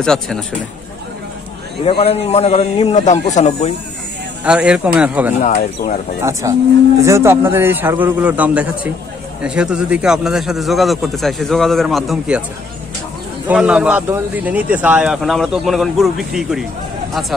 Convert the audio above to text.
চাচ্ছেন আসলে? এটা করেন মনে করেন নিম্ন দাম 95। আর এরকম আর হবে না? না, এরকম আর হবে না। আচ্ছা, যেহেতু আপনাদের এই ষাঁড় গরুগুলোর দাম দেখাচ্ছি, সেহেতু যদি কেউ আপনাদের সাথে যোগাযোগ করতে চায়, সে যোগাযোগের মাধ্যম কি আছে? ফোন নাম্বার মাধ্যমে যদি নিতে চায়, এখন আমরা তো মনে করেন গরু বিক্রি করি। আচ্ছা।